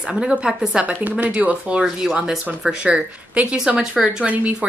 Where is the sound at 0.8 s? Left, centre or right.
Right.